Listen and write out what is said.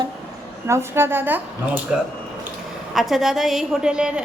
নমস্কার দাদা। নমস্কার। আচ্ছা দাদা, এই হোটেলের